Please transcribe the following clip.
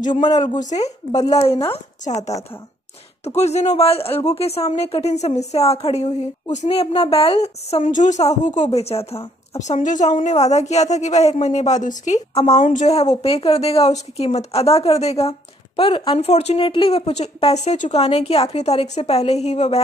जुम्मन अलगू से बदला लेना चाहता था। तो कुछ दिनों बाद अलगू के सामने कठिन समस्या आ खड़ी हुई। उसने अपना बैल समझू साहू को बेचा था। अब समझू साहू ने वादा किया था कि वह एक महीने बाद उसकी अमाउंट जो है वो पे कर देगा, उसकी कीमत अदा कर देगा। पर अनफॉर्चुनेटली वह पैसे चुकाने की आखिरी तारीख से पहले ही वह